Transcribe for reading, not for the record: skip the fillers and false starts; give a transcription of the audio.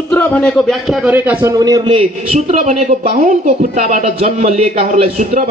शूद्र भनेको व्याख्या गरेका छन् उनीहरूले। शूद्र भनेको बाहुनको खुट्टाबाट जन्म लिएकाहरूलाई शूद्र।